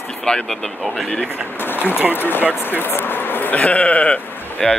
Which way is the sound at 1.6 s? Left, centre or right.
Left.